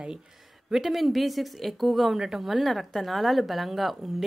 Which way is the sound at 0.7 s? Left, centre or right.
Centre.